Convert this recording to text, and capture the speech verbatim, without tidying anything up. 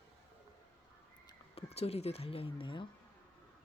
복조리도 달려있네요.